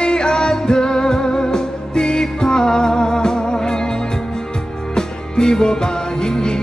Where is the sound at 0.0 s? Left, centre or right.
Left.